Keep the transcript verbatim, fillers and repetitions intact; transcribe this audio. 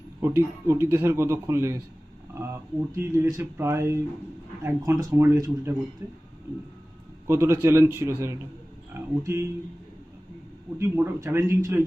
ওটি ওটিতে স্যার কতক্ষণ লেগেছে? ওটি লেগেছে প্রায় এক ঘন্টা সময় লেগেছে ওটিটা করতে। কতটা চ্যালেঞ্জ ছিল স্যার এটা? ওটি ওটি মোটা চ্যালেঞ্জিং ছিল।